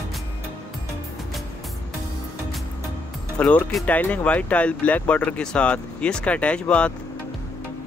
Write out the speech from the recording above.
Floor की tiling white tile black border के साथ। ये इसका अटैच बाथ।